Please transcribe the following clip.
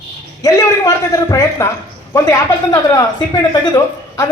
ಎಲ್ಲಿವರೆಗೆ ಮಾಡ್ತಾ ಇದ್ದಾರೆ ಪ್ರಯತ್ನ? ಒಂದು ಆಪಲ್ ತಂದು ಅದರ ಸಿಪ್ಪೆಯನ್ನು ತೆಗೆದು.